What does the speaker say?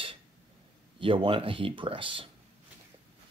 You want a heat press.